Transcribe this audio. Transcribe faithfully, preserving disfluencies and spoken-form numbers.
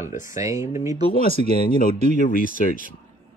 The same to me. But once again, you know, do your research.